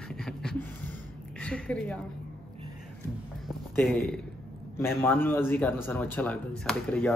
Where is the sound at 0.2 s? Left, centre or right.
Centre.